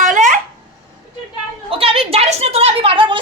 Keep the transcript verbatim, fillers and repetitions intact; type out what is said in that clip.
তাহলে ওকে আমি জানিস না তোরা, আমি বারবার বলে।